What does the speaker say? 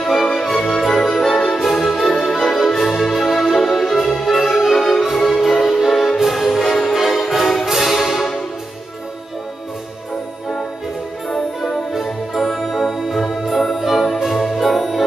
(no speech)